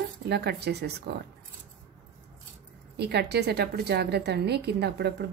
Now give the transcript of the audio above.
ఇలా కట్ చేసేసుకోవాలి. ఈ కట్ చేసేటప్పుడు జాగ్రత్త అండి, కింద అప్పుడప్పుడు.